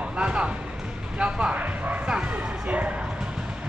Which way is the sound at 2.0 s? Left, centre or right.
Right.